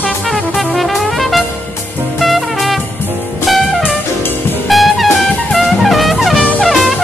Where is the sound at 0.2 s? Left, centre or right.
Centre.